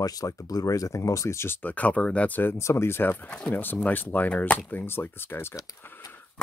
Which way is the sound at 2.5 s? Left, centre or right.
Left.